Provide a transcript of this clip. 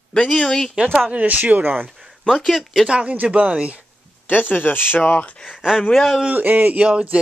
Buneary, you're talking to Shieldon. Mudkip, you're talking to Bunny. This is a shock. And Riaru and you're